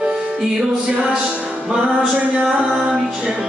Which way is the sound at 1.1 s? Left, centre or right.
Centre.